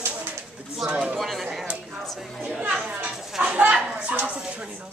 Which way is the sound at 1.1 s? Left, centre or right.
Centre.